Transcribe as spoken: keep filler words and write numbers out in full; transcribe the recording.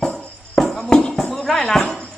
เอามือมือไพร่หลัง